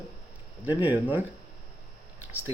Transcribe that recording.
Niemniej jednak z tych